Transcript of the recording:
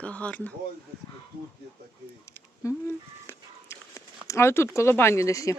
Яка гарна. Гойдицький тут є такий. А тут коло бані десь є.